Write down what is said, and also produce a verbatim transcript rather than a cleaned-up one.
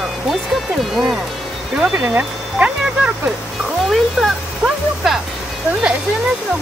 美味しかったよね。というわけでね、チャンネル登録、コメント、高評価、その他エスエヌエスの。